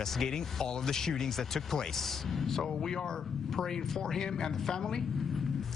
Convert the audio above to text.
Investigating all of the shootings that took place. So we are praying for him and the family.